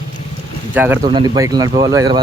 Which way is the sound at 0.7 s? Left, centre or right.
Centre.